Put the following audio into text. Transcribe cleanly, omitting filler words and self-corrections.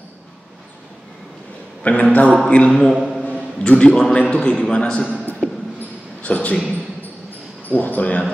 Pengen tahu ilmu judi online itu kayak gimana sih? Searching. Ternyata.